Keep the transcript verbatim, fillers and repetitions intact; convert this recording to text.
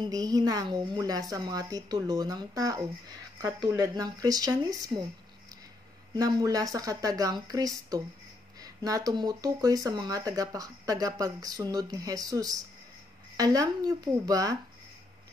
Hindi hinango mula sa mga titulo ng tao, katulad ng Kristyanismo, na mula sa katagang Kristo, na tumutukoy sa mga tagapagsunod ni Jesus. Alam niyo po ba?